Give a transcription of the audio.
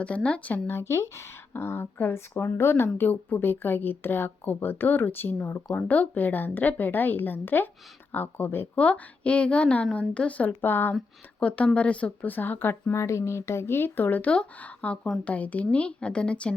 ಅದನ್ನು ಚೆನ್ನಾಗಿ ಕಲಿಸ್ಕೊಂಡು ನಮಗೆ ಉಪ್ಪು ಬೇಕಾಗಿದ್ದರೆ ಹಾಕ್ಕೋಬೋದು, ರುಚಿ ನೋಡಿಕೊಂಡು. ಬೇಡ ಅಂದರೆ ಬೇಡ, ಇಲ್ಲಾಂದರೆ ಹಾಕ್ಕೋಬೇಕು. ಈಗ ನಾನೊಂದು ಸ್ವಲ್ಪ ಕೊತ್ತಂಬರಿ ಸೊಪ್ಪು ಸಹ ಕಟ್ ಮಾಡಿ ನೀಟಾಗಿ ತೊಳೆದು ಹಾಕ್ಕೊತಾ ಇದ್ದೀನಿ. ಅದನ್ನು ಚೆನ್ನಾಗಿ.